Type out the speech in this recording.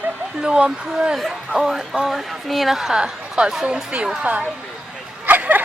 รวมเพื่อน โอ้ยโอ้ยนี่นะคะ ขอซูมสิวค่ะ